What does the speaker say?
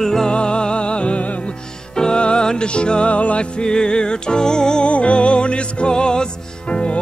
Lamb. And shall I fear to own his cause?